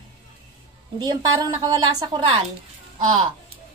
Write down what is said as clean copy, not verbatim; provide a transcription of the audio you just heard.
Hindi yung parang nakawala sa koral. Oh.